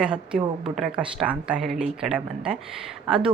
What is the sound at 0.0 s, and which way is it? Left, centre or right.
A woman's voice, centre.